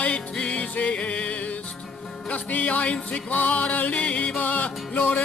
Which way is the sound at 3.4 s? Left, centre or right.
Left.